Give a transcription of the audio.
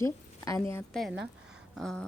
आणि आता आहे ना.